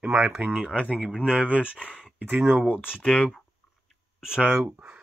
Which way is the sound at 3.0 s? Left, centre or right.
Left.